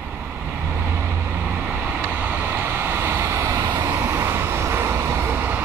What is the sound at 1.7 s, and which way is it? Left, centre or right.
Vehicle, right.